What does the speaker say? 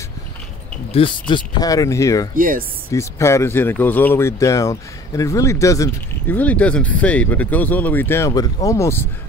This pattern here. Yes. These patterns here, and it goes all the way down, and it really doesn't fade, but it goes all the way down, but it almost